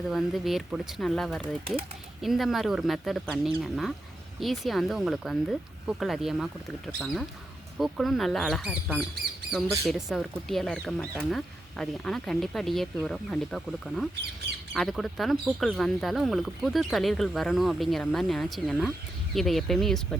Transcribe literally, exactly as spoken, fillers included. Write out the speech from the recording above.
அது வந்து வேர் பிடிச்சி நல்லா வர்றதுக்கு இந்த மாதிரி ஒரு மெத்தடு பண்ணிங்கன்னா ஈஸியாக வந்து உங்களுக்கு வந்து பூக்கள் அதிகமாக கொடுத்துக்கிட்டு இருப்பாங்க. பூக்களும் நல்லா அழகாக இருப்பாங்க. ரொம்ப பெருசாக ஒரு குட்டியெல்லாம் இருக்க மாட்டாங்க அதிகம். ஆனால் கண்டிப்பாக டிஏபி உரம் கண்டிப்பாக கொடுக்கணும். அது கொடுத்தாலும் பூக்கள் வந்தாலும் உங்களுக்கு புது தளிர்கள் வரணும் அப்படிங்கிற மாதிரி நினச்சிங்கன்னா இதை எப்போயுமே யூஸ் பண்ணி.